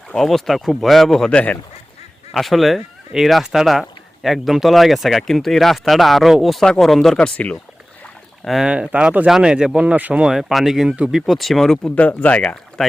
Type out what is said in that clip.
অবস্থা খুব ভয়াবহ। দেখেন, আসলে এই রাস্তাটা একদম তলায় গেছে গা, কিন্তু এই রাস্তাটা আরও ওচাকরণ দরকার ছিল। তারা তো জানে যে বন্যার সময় পানি কিন্তু বিপদ সীমার উপর জায়গা, তাই।